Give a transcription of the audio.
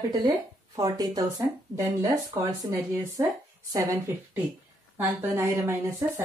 Capital 40,000, then less calls in arrears 750. 40,000 minus.